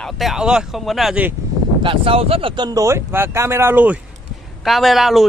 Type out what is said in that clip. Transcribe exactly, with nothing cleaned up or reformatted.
Tẹo thôi, không vấn đề gì. Cản sau rất là cân đối và camera lùi. Camera lùi.